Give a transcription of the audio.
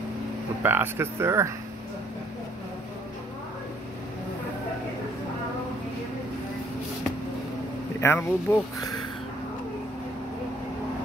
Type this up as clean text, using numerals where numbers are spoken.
The baskets there. The animal book.